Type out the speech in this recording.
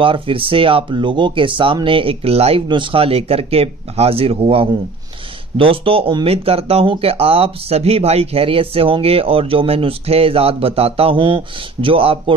बार फिर से आप लोगों के सामने एक लाइव नुस्खा लेकर के हाजिर हुआ हूँ। दोस्तों, उम्मीद करता हूँ कि आप सभी भाई खैरियत से होंगे और जो मैं नुस्खे ज़ात बताता हूँ, जो आपको।